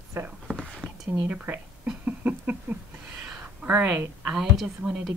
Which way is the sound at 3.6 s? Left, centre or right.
Right.